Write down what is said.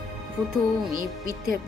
보통 이 밑에